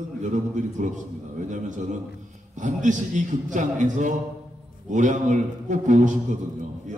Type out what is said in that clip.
여러분들이 부럽습니다. 왜냐하면 저는 반드시 이 극장에서 노량을 꼭 보고 싶거든요. 이